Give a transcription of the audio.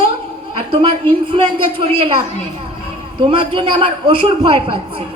আর তোমার ইনফ্লুয়েঞ্জা ছড়িয়ে লাভ নেই, তোমার জন্য আমার অসুর ভয় পাচ্ছে।